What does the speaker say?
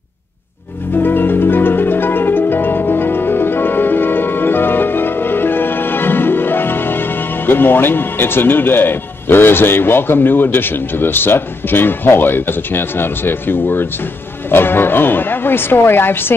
Good morning. It's a new day. There is a welcome new addition to this set. Jane Pauley has a chance now to say a few words of her own. Every story I've seen.